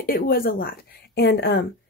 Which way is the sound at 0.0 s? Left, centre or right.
Left.